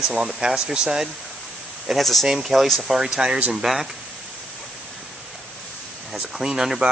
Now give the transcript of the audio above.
Along the passenger side. It has the same Kelly Safari tires in back. It has a clean underbody.